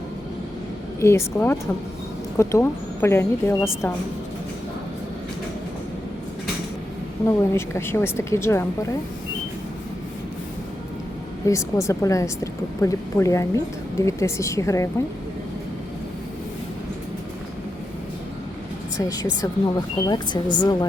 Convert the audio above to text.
І склад котон, поліамід і еластан. Новиночка, ще ось такі джемпери. Віскоза, поліестер, поліамід 2000 гривень. Це щось в нових колекціях.